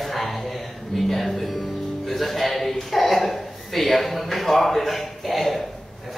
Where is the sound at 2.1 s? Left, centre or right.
Centre.